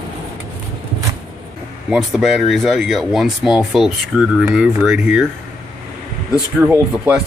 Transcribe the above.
Once the battery is out, you got one small Phillips screw to remove right here. This screw holds the plastic.